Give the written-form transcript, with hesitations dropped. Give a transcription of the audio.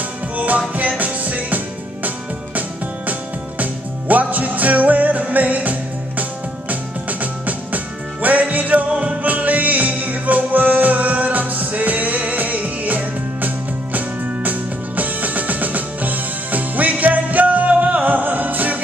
Why can't you see what you're doing to me when you don't believe a word I'm saying? We can't go on together.